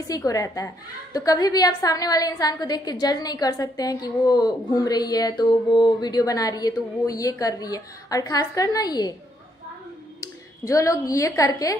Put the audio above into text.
किसी को रहता है। तो कभी भी आप सामने वाले इंसान को देख के जज नहीं कर सकते हैं कि वो घूम रही है तो वो वीडियो बना रही है तो वो ये कर रही है। और ख़ासकर ना ये जो लोग ये करके।